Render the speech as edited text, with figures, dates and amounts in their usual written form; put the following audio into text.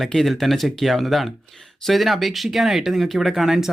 ഇതിൽ തന്നെ ചെക്ക് ചെയ്യാവുന്നതാണ്. സോ ഇതിന് അപേക്ഷിക്കാനായിട്ട് നിങ്ങൾക്ക് ഇവിടെ കാണാൻ